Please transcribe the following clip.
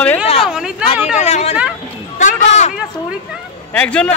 একজন।